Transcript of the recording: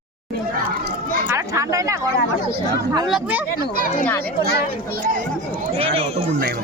আর ঠান্ডায় না গরম ভালো লাগবে। আর অত গুণ নাই।